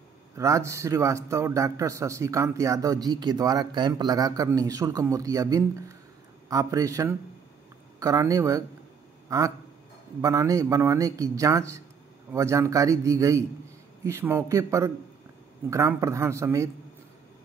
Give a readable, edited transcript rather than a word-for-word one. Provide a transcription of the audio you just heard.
राज Srivastava, doctor Shashikant Yadav ji के द्वारा camp लगाकर निःशुल्क मोतियाबिंद ऑपरेशन कराने व आँख बनवाने की जांच व जानकारी दी गई। इस मौके पर ग्राम प्रधान समेत।